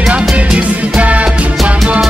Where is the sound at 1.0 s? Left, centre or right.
Right.